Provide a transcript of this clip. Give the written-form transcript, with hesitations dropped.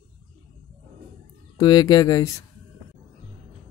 तो ये क्या गाइस।